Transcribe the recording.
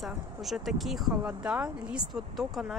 Уже такие холода, лист вот только